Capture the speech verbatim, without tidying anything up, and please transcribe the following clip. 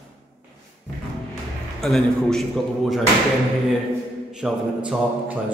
And then of course you've got the wardrobe again here, shelving at the top, clothes.